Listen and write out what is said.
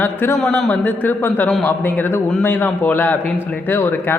திருமணம் வந்து திருப்பம் தரும் அப்படிங்கிறது உண்மைதான் போல அப்படின்னு சொல்லிட்டு ஒரு.